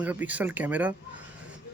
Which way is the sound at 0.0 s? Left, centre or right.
Centre.